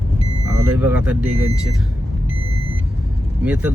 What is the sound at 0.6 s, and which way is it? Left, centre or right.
Speech, centre.